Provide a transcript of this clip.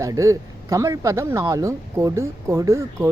தடு கமழ்பதம் நாளும் கொடு கொடு.